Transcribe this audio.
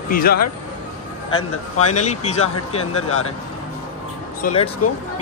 Pizza Hut and finally Pizza Hut के अंदर जा रहे हैं। So let's go.